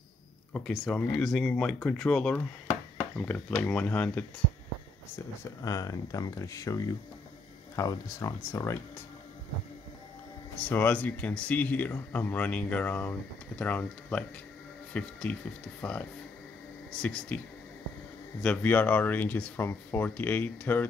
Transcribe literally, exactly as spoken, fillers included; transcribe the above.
Okay, so I'm using my controller. I'm gonna play one-handed, so, so, and I'm gonna show you how this runs. Alright, so as you can see here, I'm running around at around like fifty, fifty-five, sixty. The V R R ranges from forty-eight hertz.